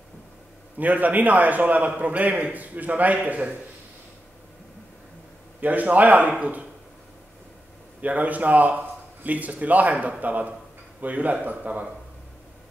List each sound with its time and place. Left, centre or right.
0.7 s a man's voice: right
5.6 s a man's voice: right
8.0 s a man's voice: right